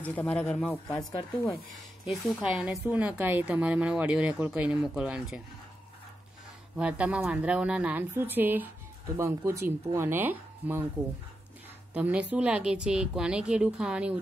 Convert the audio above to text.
જે તમારા ઘરમાં ઉપવાસ કરતું હોય એ શું ખાય અને શું ન ખાય એ તમારે મને ઓડિયો રેકોર્ડ કરીને મોકલવાનું છે. વાર્તામાં વાંદરાઓના નામ શું છે? તો બંકુ, ચિંપુ અને મંકુ. તમને શું લાગે છે, કોને કેળું ખાવાની?